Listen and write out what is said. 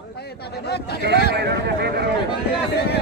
चलो मैदान मोकळं करो.